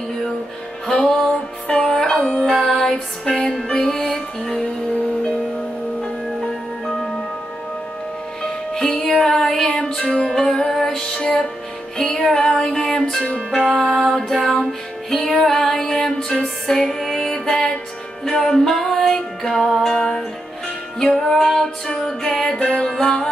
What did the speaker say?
You, hope for a life spent with you. Here I am to worship, here I am to bow down, here I am to say that you're my God. You're altogether